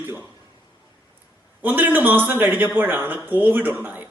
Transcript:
1-2 മാസം കഴിഞ്ഞപ്പോഴാണ് കോവിഡ് ഉണ്ടായത്.